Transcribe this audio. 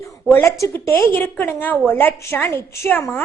உழைச்சுக்கிட்டே இருக்கணுங்க. உழைச்சா நிச்சயமா.